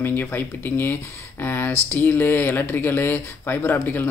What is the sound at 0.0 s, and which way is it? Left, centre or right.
Speech, left.